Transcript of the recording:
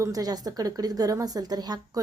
तुमचं जास्त कडकडीत गरम असेल तर ह्या.